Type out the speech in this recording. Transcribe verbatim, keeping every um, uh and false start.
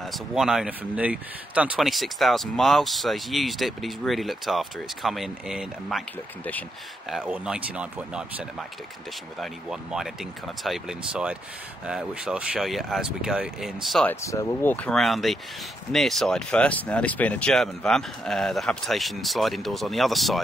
Uh, so one owner from new, done twenty-six thousand miles, so he's used it, but he's really looked after it. It's come in in immaculate condition, uh, or ninety-nine point nine percent immaculate condition, with only one minor dink on a table inside, uh, which I'll show you as we go inside. So we'll walk around the near side first. Now, this being a German van, uh, the habitation sliding doors on the other side.